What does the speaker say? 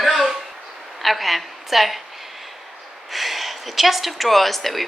Okay, so the chest of drawers that we